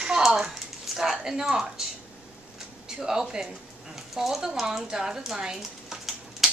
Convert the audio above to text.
Paul, it's got a notch to open. Fold along dotted line.